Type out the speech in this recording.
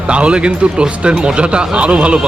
তাহলে কিন্তু টোস্টের মজাটা আরো ভালো।